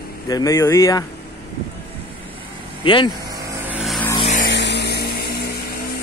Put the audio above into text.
Del mediodía. Bien.